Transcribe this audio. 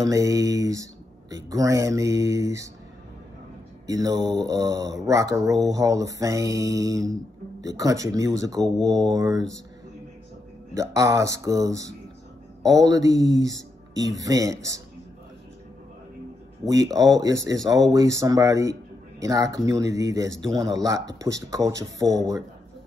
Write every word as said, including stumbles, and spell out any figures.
M As, the Grammys, you know, uh, Rock and Roll Hall of Fame, the Country Music Awards, the Oscars, all of these events, we all it's, it's always somebody in our community that's doing a lot to push the culture forward.